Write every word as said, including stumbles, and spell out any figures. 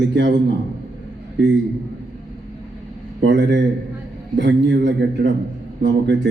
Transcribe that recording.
വിളിക്കാവുന്ന ഈ വളരെ ഭംഗിയുള്ള കെട്ടിടം നമുക്ക്.